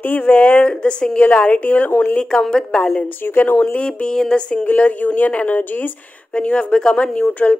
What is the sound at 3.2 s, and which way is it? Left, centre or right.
Speech, left.